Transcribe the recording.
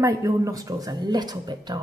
Make your nostrils a little bit darker.